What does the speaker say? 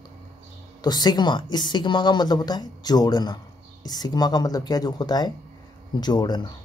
तो सिग्मा, इस सिग्मा का मतलब होता है जोड़ना। इस सिग्मा का मतलब क्या जो होता है, जोड़ना।